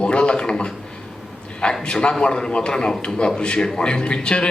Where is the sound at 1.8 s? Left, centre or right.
Left.